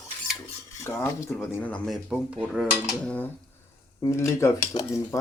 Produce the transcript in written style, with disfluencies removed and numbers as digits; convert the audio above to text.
Coffee தூள் பார்த்திங்கன்னா நம்ம எப்பவும் போடுற அந்த மில்லி காஃபி தூள்.